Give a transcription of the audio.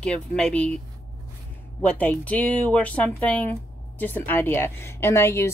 Give maybe what they do or something. Just an idea. And they use